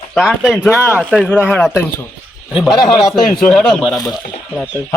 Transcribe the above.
તાણ 300. ના, 300 ના, 350. અરે 350 હેડો ને. બરાબર છે. 350.